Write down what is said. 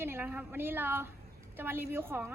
นี่แล้วครับ วันนี้เราจะมารีวิวของ